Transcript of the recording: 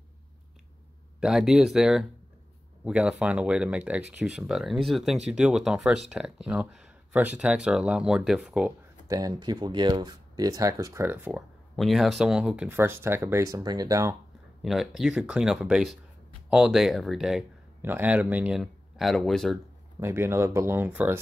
The idea is there. We got to find a way to make the execution better. And these are the things you deal with on Fresh Attack. You know, fresh attacks are a lot more difficult than people give the attackers credit for. When you have someone who can fresh attack a base and bring it down, you know, you could clean up a base all day, every day. You know, add a minion, add a wizard, maybe another balloon for a